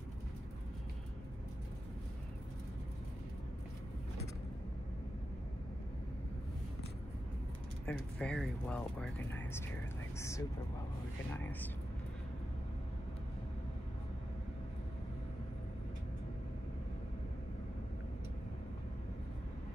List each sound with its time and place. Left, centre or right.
7.8 s speech: centre